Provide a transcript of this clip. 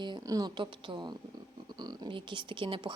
Ну, тобто, якісь такі.